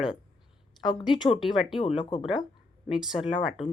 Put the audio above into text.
हळद. अगदी छोटी वाटी ओलं खोबरं मिक्सरला वाटून.